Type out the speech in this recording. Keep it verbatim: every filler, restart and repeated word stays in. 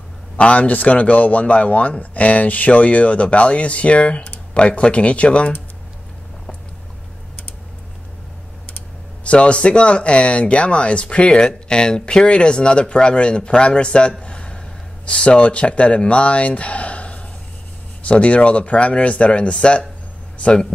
I'm just gonna go one by one and show you the values here by clicking each of them. So sigma and gamma is period, and period is another parameter in the parameter set. So check that in mind. So these are all the parameters that are in the set. So